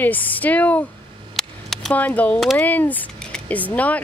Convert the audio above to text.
It is still fine. The lens is not